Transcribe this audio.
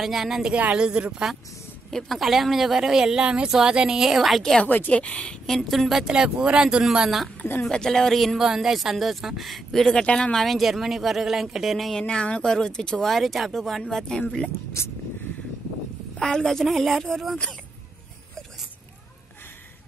குறைஞ்சான்னா அன்றைக்கி அழுதுருப்பான். இப்போ கல்யாணம் முடிஞ்ச பிறகு எல்லாமே சோதனையே வாழ்க்கையாக போச்சு. என் துன்பத்தில் பூரா துன்பம் தான். துன்பத்தில் ஒரு இன்பம் வந்தால் சந்தோஷம். வீடு கட்டலாம் மவன் ஜெர்மனி போகிறதுக்கெல்லாம் கேட்டேன்னு என்ன அவனுக்கு ஒரு ஊற்று சோறு சாப்பிட்டு போன்னு பார்த்தேன். என் பிள்ளை பால் காய்ச்சினா எல்லோரும் வருவாங்க.